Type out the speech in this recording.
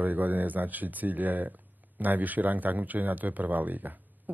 Godine, znači cilj je najviši rang takmičenja, to je prva liga.